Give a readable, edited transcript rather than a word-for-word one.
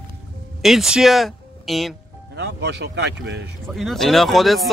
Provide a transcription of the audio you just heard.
این چیه؟ اینا قاشقک بهش. اینا خود.